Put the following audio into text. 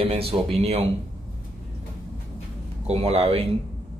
Denme su opinión, cómo la ven.